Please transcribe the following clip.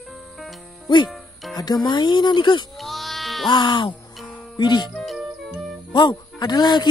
Wih, ada mainan nih guys. Wow, widih. Wow, ada lagi.